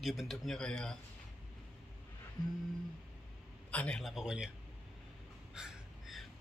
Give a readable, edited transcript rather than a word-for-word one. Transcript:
Dia bentuknya kayak aneh lah pokoknya.